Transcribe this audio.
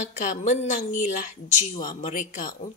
Maka menangilah jiwa mereka.